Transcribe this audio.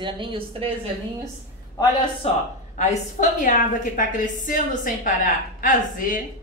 Aninhos, 13 aninhos. Olha só, a esfameada que tá crescendo sem parar, a Z.